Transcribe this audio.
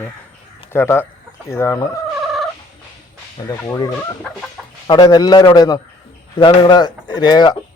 ചേട്ടാ, ഇതാണ് എന്റെ കോഴികൾ. അവിടെ നിന്ന് എല്ലാവരും അവിടെ നിന്ന്. ഇതാണ് നിങ്ങളുടെ രേഖ.